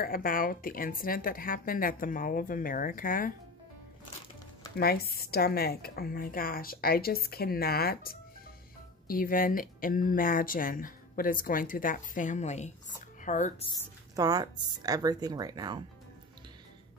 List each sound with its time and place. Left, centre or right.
0.0 s speech: left
4.7 s speech: left
14.1 s speech: centre